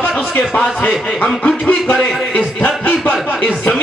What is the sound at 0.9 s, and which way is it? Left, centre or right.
Speech, centre.